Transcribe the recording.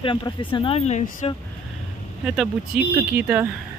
Прям профессионально и все. Это бутик какие-то.